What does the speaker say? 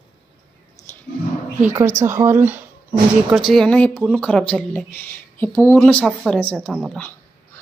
इकडचं हॉल म्हणजे इकडचे आहे ना, हे पूर्ण खराब झालेलं आहे. हे पूर्ण साफ करायचं आहे आता आम्हाला.